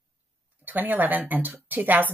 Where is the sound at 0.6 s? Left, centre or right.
Right.